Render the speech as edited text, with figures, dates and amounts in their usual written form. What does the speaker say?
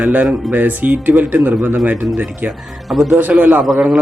എല്ലാവരും seat belt നിർബന്ധമായിട്ടും ധരിക്കുക. അബദ്ധവശാൽ വല്ല അപകടങ്ങളും.